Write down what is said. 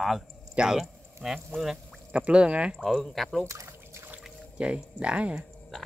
Trời. Nè, lươn nè. Cặp lươn hả? Ừ, cặp luôn. Chị, đã nha.